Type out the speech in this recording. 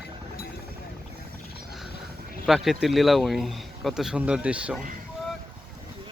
প্রাকৃতিক লীলাভূমি, কত সুন্দর দৃশ্য।